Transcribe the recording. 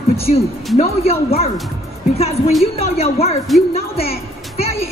But you know your worth, because when you know your worth, you know that failure.